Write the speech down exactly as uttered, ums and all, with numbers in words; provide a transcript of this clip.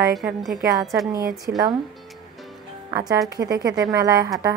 এখান থেকে আচার নিয়েছিলাম। আচার খেতে খেতে মেলায় হাঁটা।